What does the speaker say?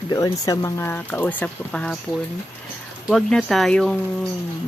Doon sa mga kausap ko kahapon, wag na tayong